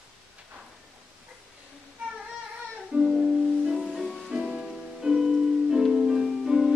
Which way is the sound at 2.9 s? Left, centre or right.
Centre.